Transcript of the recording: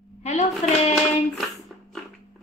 Hello friends.